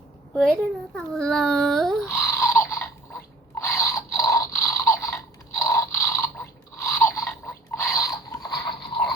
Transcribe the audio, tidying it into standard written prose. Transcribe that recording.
เฮ้ยไดโนเสาร์เหรอ